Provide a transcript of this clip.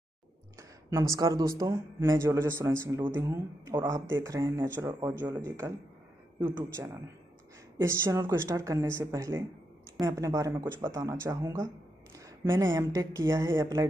नमस्कार दोस्तों, मैं जियोलॉजिस्ट सुरेंद्र सिंह लोधी हूं और आप देख रहे हैं नेचुरल और geological YouTube channel. इस चैनल को स्टार्ट करने से पहले मैं अपने बारे में कुछ बताना चाहूँगा। मैंने एमटेक किया है अप्लाइड।